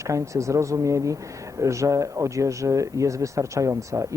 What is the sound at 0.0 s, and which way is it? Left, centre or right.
Speech, right.